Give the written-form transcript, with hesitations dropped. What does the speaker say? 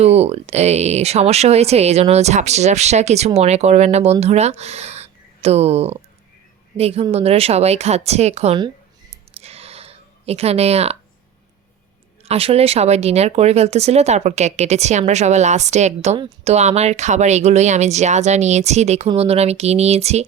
এই সমস্যা হয়েছে, এই জন্য ঝাপসা ঝাপসা, কিছু মনে করবেন না বন্ধুরা। তো দেখুন বন্ধুরা, সবাই খাচ্ছে এখন। এখানে আসলে সবাই ডিনার করে ফেলতেছিল, তারপর কেক কেটেছি আমরা সবাই লাস্টে একদম। তো আমার খাবার এগুলোই, আমি যা যা নিয়েছি। দেখুন বন্ধুরা, আমি কী নিয়েছি।